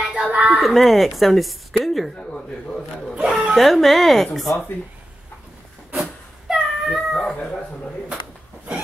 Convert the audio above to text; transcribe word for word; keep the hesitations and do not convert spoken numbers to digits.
Look at Max on his scooter. Go, Max. Some coffee? Get coffee. I got some right here.